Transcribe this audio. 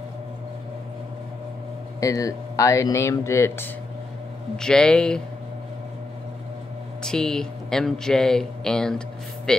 I named it J, T, M, J, and Fit.